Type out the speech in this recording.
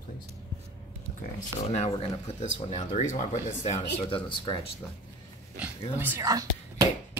Please. Okay, so now we're going to put this one down. The reason why I put this down is so it doesn't scratch the... Let me see your arm. Hey.